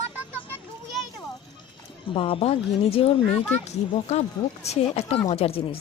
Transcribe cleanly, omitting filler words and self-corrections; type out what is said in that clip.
বাবা গিনি যে ওর মেয়েকে কি বকা বকছে, একটা মজার জিনিস।